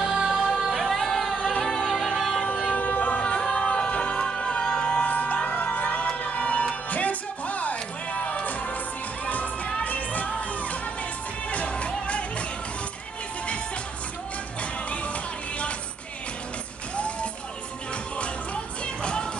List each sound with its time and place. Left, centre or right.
0.0 s music: centre
0.7 s music: centre
1.9 s music: centre
2.7 s music: left
14.6 s music: left
16.9 s music: left